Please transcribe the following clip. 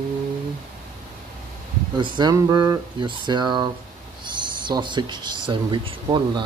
Assemble yourself sausage sandwich for lunch.